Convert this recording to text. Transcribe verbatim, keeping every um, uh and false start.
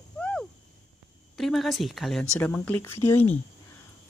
Terima kasih kalian sudah mengklik video ini.